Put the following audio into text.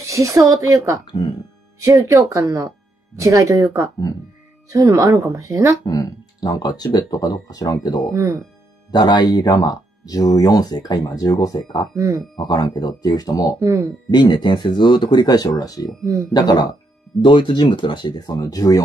思想というか、うん。宗教観の違いというか、うん。そういうのもあるんかもしれんな。うん。なんかチベットかどっか知らんけど、うん。ダライラマ14世か今15世かわからんけどっていう人も、輪廻転生ずーっと繰り返しおるらしいよ。だから、同一人物らしいで、その14